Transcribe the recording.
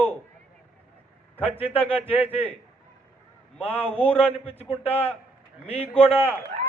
ఖచ్చితంగా చేసి మా ఊరు అనిపించుకుంటా మీకు కూడా.